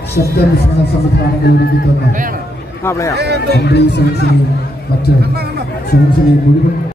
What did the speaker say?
ശബ്ദ മിശ്രണ സംവിധാനങ്ങൾ ഒരുക്കി തന്ന അമ്പിളി സൗണ്ട്സിനെയും മറ്റ് സൗണ്ട്സിനെയും മുഴുവൻ.